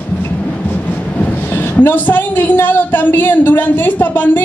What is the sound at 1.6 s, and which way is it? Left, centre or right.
Speech, left.